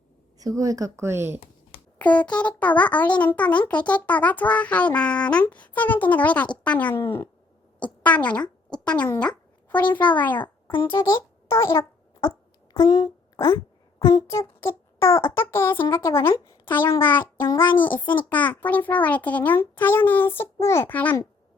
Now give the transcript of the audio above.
すごいかっこいい。 그 캐릭터와 어울리는 또는 그 캐릭터가 좋아할 만한 세븐틴의 노래가 있다면요? 있다면요? Falling Flower요. 건축이 또 이렇게 건축이 또 어떻게 생각해보면 자연과 연관이 있으니까 Falling Flower를 들으면 자연의 식물, 바람.